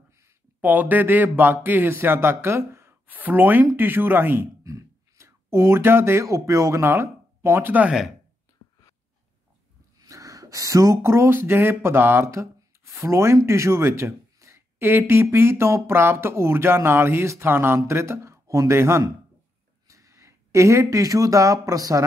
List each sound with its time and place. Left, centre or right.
0.6 s speech: right
3.1 s speech: right
4.6 s a sound: right
6.2 s speech: right
9.9 s a sound: right
11.0 s speech: right
12.3 s a sound: right
13.0 s speech: right
19.9 s speech: right